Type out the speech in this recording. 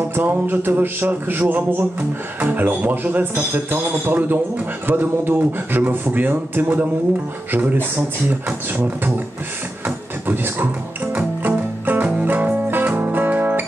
Entendre, je te veux chaque jour amoureux. Alors moi je reste à prétendre, parle donc, va de mon dos. Je me fous bien de tes mots d'amour, je veux les sentir sur ma peau, tes beaux discours.